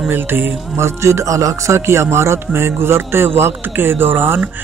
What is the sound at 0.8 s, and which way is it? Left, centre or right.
Speech, right.